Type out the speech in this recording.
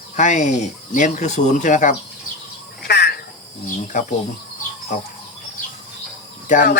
ให้เน้นคือ0ใช่ไหมครับ ค่ะ อืมครับผมขอบ อาจารย์